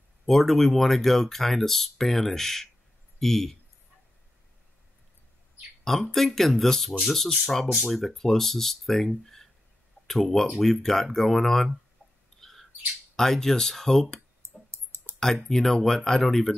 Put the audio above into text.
Or do we want to go kind of Spanish E? I'm thinking this one. This is probably the closest thing to what we've got going on. I just hope, you know what? I don't even